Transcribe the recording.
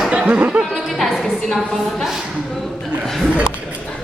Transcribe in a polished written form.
Напевно, китайська стіна впала, так?